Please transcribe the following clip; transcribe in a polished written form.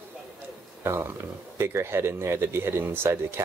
bigger head in there that'd be hidden inside the